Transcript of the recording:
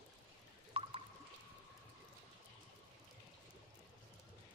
(no speech)